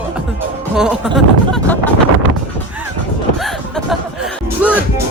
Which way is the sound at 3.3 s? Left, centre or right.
Centre.